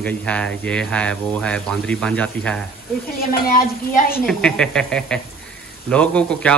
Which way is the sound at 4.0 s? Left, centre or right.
Left.